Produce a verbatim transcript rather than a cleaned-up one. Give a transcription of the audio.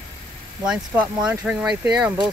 Blind spot monitoring right there on both.